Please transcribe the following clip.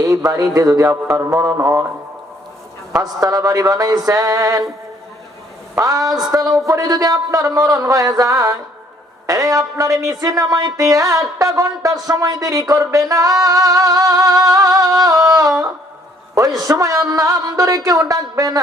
এই বাড়িতে যদি আপনার মরণ হয়, পাঁচতলা বাড়ি বানাইছেন, পাঁচতলা উপরে যদি আপনার মরণ হয়ে যায়, আপনার নিচে নামাইতে একটা ঘন্টার সময় দেরি করবে না। ওই সময় আর নাম ধরে কেউ ডাকবে না।